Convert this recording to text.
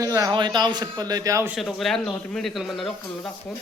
हो, इथं औषध पडलं, ते औषध वगैरे आणलं होतं मेडिकलमधनं डॉक्टरला दाखवून.